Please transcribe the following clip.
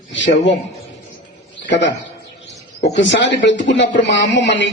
శవం కదా. ఒకసారి బ్రతుకున్నప్పుడు మా అమ్మ మన.